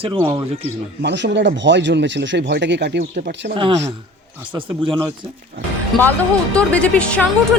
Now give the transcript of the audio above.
সেরকম অভিযোগ কিছু নয়। মানুষের মধ্যে একটা ভয় জন্মেছিল, সেই ভয়টাকে কাটিয়ে উঠতে পারছে না? হ্যাঁ, আস্তে আস্তে বোঝানো হচ্ছে। মালদহ উত্তর বিজেপির সাংগঠনিক।